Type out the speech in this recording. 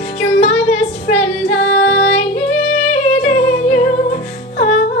You're my best friend, I needed you.